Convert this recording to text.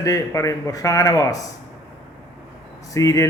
പറയുമ്പോൾ ഷാനവാസ് സീരിയൽ.